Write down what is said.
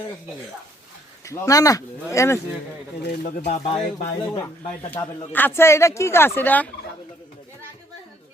না না, আচ্ছা, এটা কি গাছ এটা?